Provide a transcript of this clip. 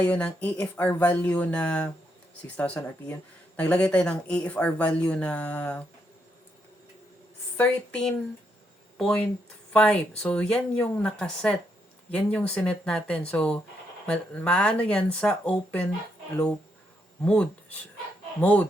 Ng AFR value na 6,000 RPM. Naglagay tayo ng AFR value na 13.5. So, yan yung nakaset. Yan yung sinet natin. So, maano yan sa open loop mode.